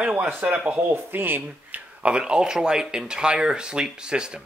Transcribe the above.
I want to set up a whole theme of an ultralight entire sleep system.